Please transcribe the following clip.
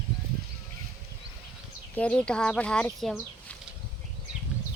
કેરી તો હા પણ હારી છે એમ.